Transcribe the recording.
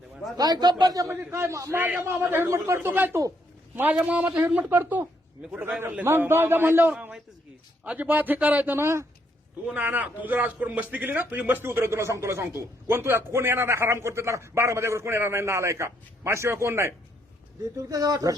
काय गप्पाचे म्हणजे काय? माझ्या मामाचा हेल्मेट करतो काय तू? माझ्या मामाचा हेल्मेट करतो? मी कुठं काय म्हणलं? मग जाऊ द्या म्हणल्यावर. माहितच की. अजिबात हे करायचं ना. तू नाना, तू जर आज कोण मस्ती केली ना, तुझी मस्ती उतरव. तुला सांगतो, कोण तुझ्या कोण येणार नाही. हराम करतो बारामध्ये कोण येणार नाही. नालाय का, माझ्याशिवाय कोण नाही.